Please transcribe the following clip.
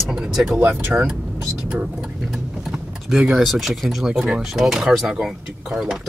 I'm gonna take a left turn. Just keep it recording. Yeah, guys, so check engine light. Okay. Oh, car's not going. Car locked.